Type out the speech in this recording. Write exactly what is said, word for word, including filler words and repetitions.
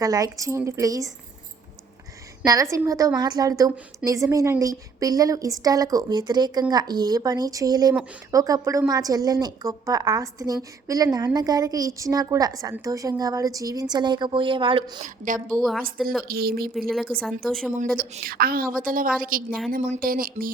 Like చేయండి please. నరసింహతో మాట్లాడుతూ, నిజమేనండి, పిల్లలు ఇష్టాలకు వ్యతిరేకంగా ఏ పని చేయలేము. ఒకప్పుడు మా చెల్లెల్ని గొప్ప ఆస్తిని వీళ్ళ నాన్నగారికి ఇచ్చినా కూడా సంతోషంగా వాడు జీవించలేకపోయేవాడు. డబ్బు ఆస్తుల్లో ఏమీ పిల్లలకు సంతోషం ఉండదు. ఆ అవతల వారికి జ్ఞానం ఉంటేనే మీ.